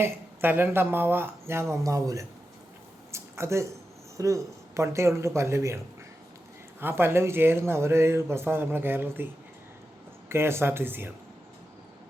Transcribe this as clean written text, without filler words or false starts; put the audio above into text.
തല്ലണ്ടമ്മാവ ഞാൻ നന്നാവൂല, അത് ഒരു പണ്ടേയുള്ളൊരു പല്ലവിയാണ്. ആ പല്ലവി ചേരുന്ന ഒരേ ഒരു പ്രസ്ഥാനം നമ്മുടെ കേരളത്തിൽ KSRTC ആണ്.